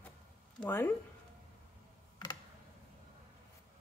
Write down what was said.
One.